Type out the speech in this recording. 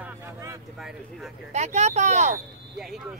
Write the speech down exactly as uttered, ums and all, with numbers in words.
Now then we divide and conquer. Back up, all. Yeah, he goes.